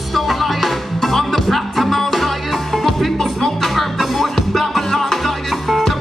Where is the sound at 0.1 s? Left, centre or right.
Centre.